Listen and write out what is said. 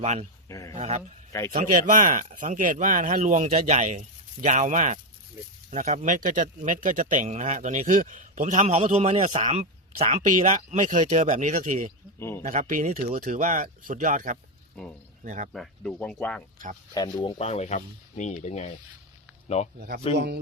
วัน นะครับ ใกล้ สังเกตว่านะฮะรวงจะใหญ่ยาวมากนะครับ เม็ดก็จะเต่งนะฮะตัวนี้คือผมทำหอมปทุมมาเนี่ย3 ปีแล้วไม่เคยเจอแบบนี้สักที อืม นะครับ ปีนี้ถือว่าสุดยอดครับ อืม เนี่ยครับ นะดูกว้าง ครับ ๆแผนดูกว้างๆเลยครับ นี่เป็นไง เนาะ นะครับ ซึ่ง รวง